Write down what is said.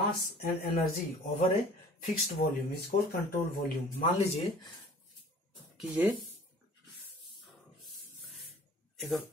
Mass and energy over a fixed volume is called control volume. मान लीजिए कि ये एक